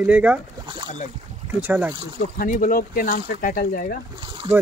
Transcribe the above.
मिलेगा कुछ अलग। इसको फनी ब्लॉग के नाम से टाइटल जाएगा।